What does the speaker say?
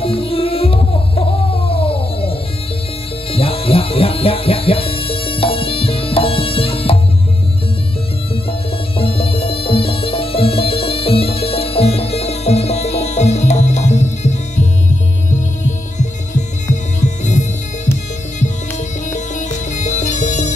Ya, ya, ya, ya, ya, ya.